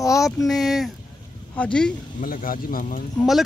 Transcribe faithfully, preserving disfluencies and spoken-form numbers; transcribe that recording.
आपने हाजी मलक हाजी मोहम्मद। मलक।